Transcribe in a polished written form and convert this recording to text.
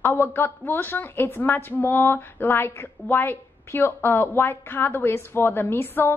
Our gold version is much more like white, pure white card with for the miso.